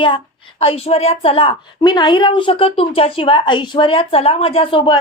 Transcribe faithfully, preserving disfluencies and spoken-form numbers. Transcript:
ऐश्वर्या चला, मी नाही राहू शकत तुमच्याशिवाय. ऐश्वर्या चला माझ्यासोबत.